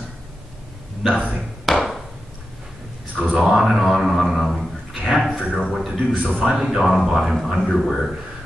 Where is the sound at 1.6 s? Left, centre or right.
Centre.